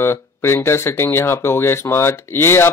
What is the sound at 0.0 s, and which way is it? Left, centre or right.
Speech, left.